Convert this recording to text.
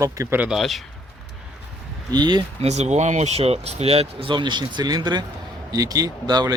Коробки передач. І не забуваємо, що стоять зовнішні циліндри, які давлять.